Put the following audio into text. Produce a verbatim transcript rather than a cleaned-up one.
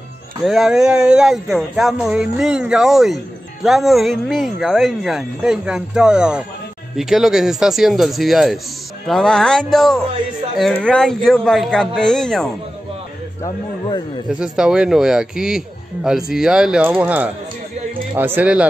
De la Veda del Alto, estamos en Minga hoy. Estamos en Minga, vengan, vengan todos. ¿Y qué es lo que se está haciendo, Alcibiades? Trabajando el rancho para el campesino. Está muy bueno. Eso está bueno, ve aquí Alcibiades le vamos a hacer el